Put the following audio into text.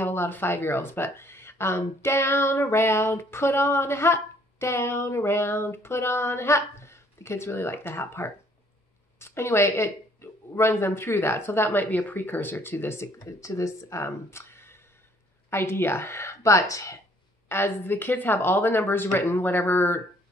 Have a lot of 5-year-olds, but down, around, put on a hat, down, around, put on a hat. The kids really like the hat part. Anyway, it runs them through that. So that might be a precursor to this idea. But as the kids have all the numbers written, whatever